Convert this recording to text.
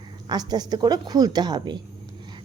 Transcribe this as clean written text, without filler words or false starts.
আস্তে আস্তে করে খুলতে হবে।